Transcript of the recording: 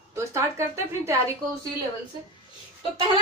तो स्टार्ट करते हैं अपनी तैयारी को उसी लेवल से। तो पहला